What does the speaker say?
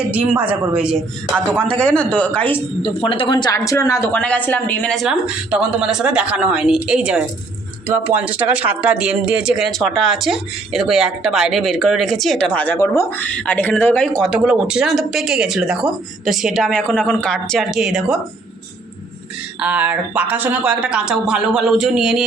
ডিম ভাজা করবো এই যে। আর দোকান থেকে জানো গাইস, ফোনে তখন চার্জ ছিল না, দোকানে গেছিলাম, ডিম এনেছিলাম, তখন তোমাদের সাথে দেখানো হয়নি। এই যে তোমার 50 টাকা 7টা ডিম দিয়েছি, এখানে 6টা আছে। এ দেখো একটা বাইরে বের করে রেখেছি, এটা ভাজা করব। আর এখানে দেখো গাইস কতগুলো উচ্ছে জানো তো পেকে গেছিলো দেখো, তো সেটা আমি এখন এখন কাটছি আর কি। এই দেখো, আর পাকার সঙ্গে কয়েকটা কাঁচা ভালো ভালো উচ্ছে নিয়ে নিয়ে।